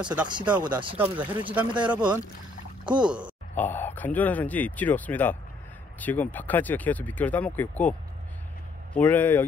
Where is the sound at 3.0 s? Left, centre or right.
Centre.